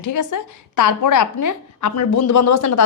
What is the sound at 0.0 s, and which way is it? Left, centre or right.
A woman's voice, left.